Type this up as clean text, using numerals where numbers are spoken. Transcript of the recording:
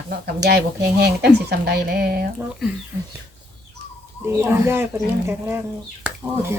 เนาะคำยายบ่แข็งแห้งจักสิซำใดแล้ว ดีเนาะยายเพิ่นยังแข็งแรงอยู่ โอ้